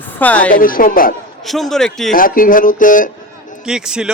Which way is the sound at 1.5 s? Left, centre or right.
Centre.